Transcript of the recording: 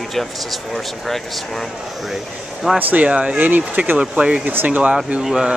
Huge emphasis for us in practice tomorrow. Great. And lastly, any particular player you could single out who